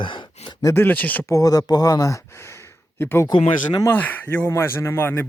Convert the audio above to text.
Не дивлячись, що погода погана і пилку майже нема, його майже нема, не.